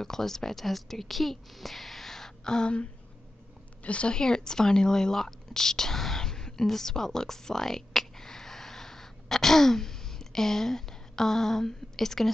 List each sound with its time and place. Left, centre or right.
0.0 s a woman's voice: centre; by 4.1 s left
4.1 s speech: centre